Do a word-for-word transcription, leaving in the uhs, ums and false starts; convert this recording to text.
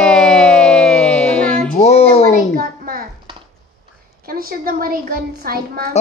Mama, I want to show them what I got, Ma. Can I show them what I got inside, Mom?